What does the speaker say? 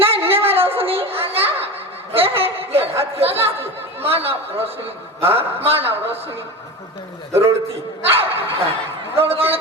नाही, नाही, रोशनी. के है? ले, हात के. दादा, मा नाव रोशनी. हा? मा नाव रोशनी. रोडती. रोड.